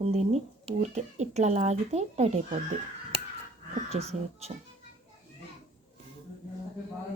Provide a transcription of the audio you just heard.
దీన్ని ఊరికే ఇట్లా లాగితే టైట్ అయిపోద్ది, కట్ చేసేయచ్చు.